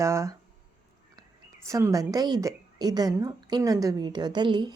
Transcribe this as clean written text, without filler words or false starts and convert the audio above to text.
ಸಂಬಂಧ ಇದೆ. ಇದನ್ನು ಇನ್ನೊಂದು ವಿಡಿಯೋದಲ್ಲಿ.